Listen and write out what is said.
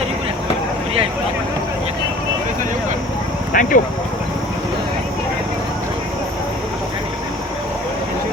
Thank you.